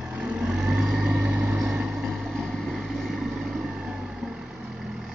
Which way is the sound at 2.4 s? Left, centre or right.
Centre.